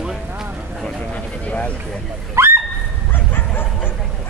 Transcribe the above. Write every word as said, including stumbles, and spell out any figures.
Grazie.